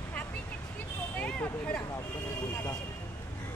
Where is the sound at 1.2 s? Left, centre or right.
Centre.